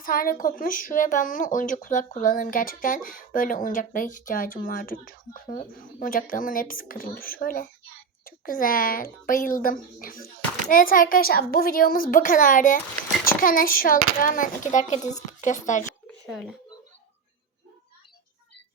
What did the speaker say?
Tane kopmuş. Şuraya ben bunu oyuncak olarak kullanırım. Gerçekten böyle oyuncaklara ihtiyacım vardı çünkü oyuncaklarımın hepsi kırıldı. Şöyle. Çok güzel. Bayıldım. Evet arkadaşlar, bu videomuz bu kadardı. Çıkan eşyaları hemen 2 dakika dizip göstereceğim. Şöyle.